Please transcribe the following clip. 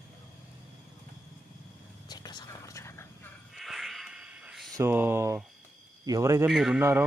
So ఎవరైతే మీరు ఉన్నారో.